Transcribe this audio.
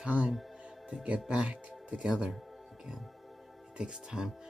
Time to get back together again. It takes time.